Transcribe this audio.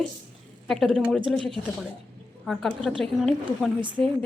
একটা দুটো মরিচ দিলে সে খেতে পারে। আর কালকে রাত্রে এখানে অনেক তুফান হয়েছে।